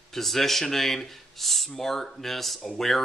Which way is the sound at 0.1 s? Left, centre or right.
Centre.